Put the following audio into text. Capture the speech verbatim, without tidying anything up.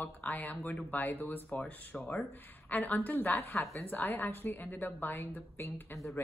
I am going to buy those for sure. And until that happens, I actually ended up buying the pink and the red.